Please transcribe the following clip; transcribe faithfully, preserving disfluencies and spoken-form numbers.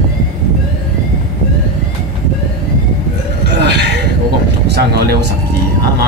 唉，嗰個唔同生嗰 level 十二，啱啱。